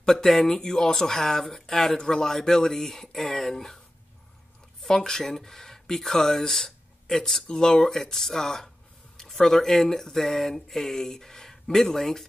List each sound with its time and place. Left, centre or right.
0.0 s speech: centre
4.8 s speech: centre